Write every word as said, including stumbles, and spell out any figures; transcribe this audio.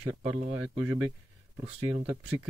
Čerpadlo a jako že by prostě jenom tak přikryl.